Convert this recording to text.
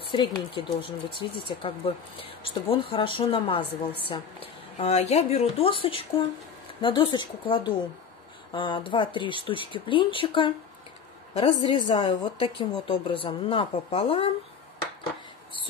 Средненький должен быть, видите, как бы, чтобы он хорошо намазывался. Я беру досочку, на досочку кладу 2-3 штучки блинчика, разрезаю вот таким вот образом напополам. Все.